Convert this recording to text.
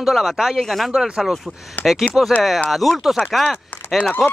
La batalla y ganándoles a los equipos adultos acá en la Copa.